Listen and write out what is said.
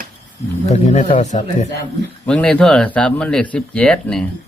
เพิ่นอยู่ในโทรศัพท์ติ เบิ่งในโทรศัพท์มันเลข 17 นี่